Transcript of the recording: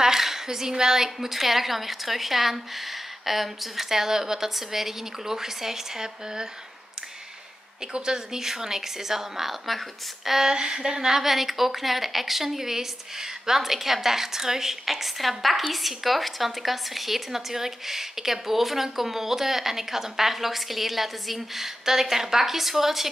Maar we zien wel, ik moet vrijdag dan weer teruggaan. Te vertellen wat dat ze bij de gynaecoloog gezegd hebben. Ik hoop dat het niet voor niks is allemaal. Maar goed, daarna ben ik ook naar de Action geweest. Want ik heb daar terug extra bakjes gekocht. Want ik was vergeten natuurlijk. Ik heb boven een commode en ik had een paar vlogs geleden laten zien dat ik daar bakjes voor had gekocht.